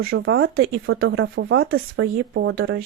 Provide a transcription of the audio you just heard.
Подорожувати і фотографувати свої подорожі.